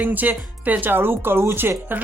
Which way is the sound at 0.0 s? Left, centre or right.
Right.